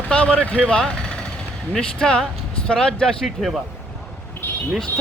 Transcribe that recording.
स्वतःवर ठेवा, निष्ठा स्वराज्याशी ठेवा. निष्ठा.